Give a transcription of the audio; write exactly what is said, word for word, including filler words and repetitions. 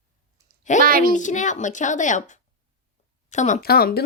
Hey, Barbie. Evin içine yapma, kağıda yap. Tamam tamam.